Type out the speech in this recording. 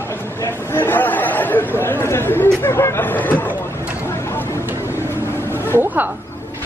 Oha.